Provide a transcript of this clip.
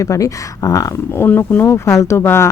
পারি। অন্য কোনো ফালতু বা